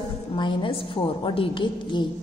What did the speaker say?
Minus 4. What do you get? 8.